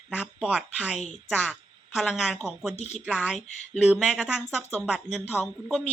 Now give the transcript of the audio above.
นะปลอดภัยจากพลังงานของคนที่คิดร้าย หรือแม้กระทั่งทรัพย์สมบัติเงินทองคุณก็มี